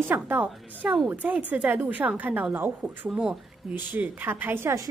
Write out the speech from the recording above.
想到下午再次在路上看到老虎出没，于是他拍下视。